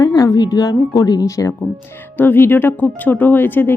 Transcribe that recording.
না ভিডিও আমি করিনি সেরকম। তো ভিডিওটা খুব ছোট হয়েছে।